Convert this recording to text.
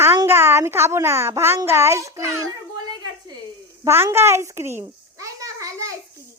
ভাঙ্গা, আমি খাবো না, ভাঙ্গা আইসক্রিম। গলে গেছে। ভাঙ্গা আইসক্রিম। ভালো আইসক্রিম।